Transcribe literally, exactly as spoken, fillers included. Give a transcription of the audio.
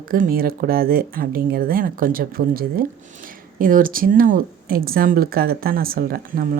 மீறக்கூடாது அப்படிங்கிறது எனக்கு கொஞ்சம் புரிஞ்சுது. இது ஒரு சின்ன எக்ஸாம்பிளுக்காகத்தான் நான் சொல்கிறேன். நம்மளை.